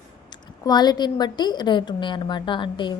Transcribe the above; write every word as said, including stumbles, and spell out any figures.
క్వాలిటీని బట్టి రేట్ ఉన్నాయి అనమాట. అంటే.